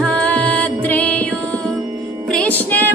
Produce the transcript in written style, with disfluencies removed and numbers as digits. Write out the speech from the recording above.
ಭದ್ರೆಯು Krishna.